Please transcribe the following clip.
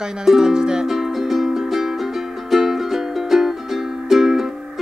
快なね感じで。